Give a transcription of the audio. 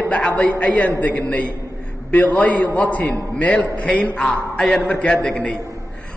Dhacday ayaan degnay bikaydatin, meel kayn ah ayaan markaa degnay.